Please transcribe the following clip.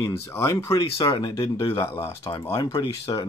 I'm pretty certain it didn't do that last time. I'm pretty certain